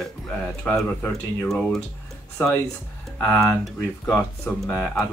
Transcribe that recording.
12 or 13 year old size, and we've got some